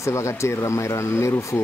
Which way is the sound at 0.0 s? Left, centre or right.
Left.